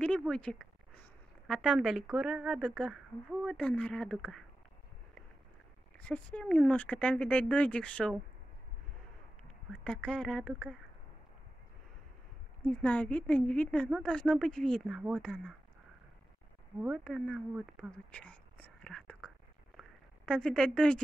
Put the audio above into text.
Грибочек. А там далеко радуга. Вот она, радуга. Совсем немножко, там, видать, дождик шел. Вот такая радуга. Не знаю, видно, не видно, но должно быть видно. Вот она. Вот она, вот получается радуга. Там, видать, дождик.